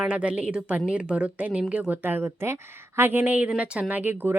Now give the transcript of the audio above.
ಪ್ರಮಾಣದಲ್ಲಿ ಇದು ಪನ್ನೀರ್ ಬರುತ್ತೆ, ನಿಮಗೆ ಗೊತ್ತಾಗುತ್ತೆ. ಹಾಗೆಯೇ ಇದನ್ನು ಚೆನ್ನಾಗಿ.